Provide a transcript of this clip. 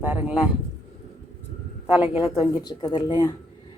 பாருங்களேன், தலைகீழ தொங்கிட்டு இருக்குது இல்லையா?